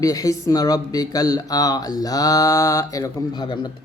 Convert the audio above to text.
হিসমা রব্বিকাল আ'লা, এরকমভাবে আমরা।